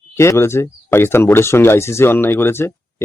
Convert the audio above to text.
কে করেছে, পাকিস্তান বোর্ডের সঙ্গে আইসিসি অন্যায় করেছে।